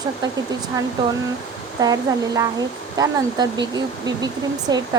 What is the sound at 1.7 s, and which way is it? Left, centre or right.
Speech, centre.